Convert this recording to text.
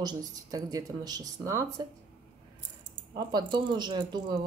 Так где-то на 16. А потом уже, я думаю,